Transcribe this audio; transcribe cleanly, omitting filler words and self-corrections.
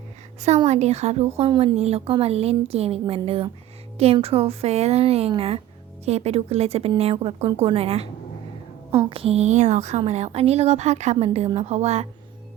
สวัสดีครับทุกคนวันนี้เราก็มาเล่นเกมอีกเหมือนเดิม เกม Trollface นั่นเองนะ โอเค ไปดูกันเลยจะเป็นแนวแบบกวนๆหน่อยนะ โอเค เราเข้ามาแล้ว อันนี้เราก็พากย์ทับเหมือนเดิมนะ เพราะว่า